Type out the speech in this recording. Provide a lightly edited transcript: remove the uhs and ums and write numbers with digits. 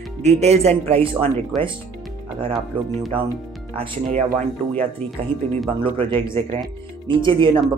Details and price on request. अगर आप लोग new town action area 1, 2 या 3 कहीं पे भी बंगलो प्रोजेक्ट्स देख रहे हैं, नीचे दिए नंबर।